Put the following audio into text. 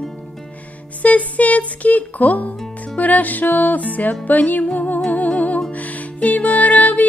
Соседский кот прошелся по нему, и воробьи.